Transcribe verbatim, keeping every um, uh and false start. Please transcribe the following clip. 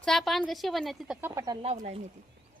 चाप आण ग शिवण्या, तिथं कपाटाला लावलाय मी ती.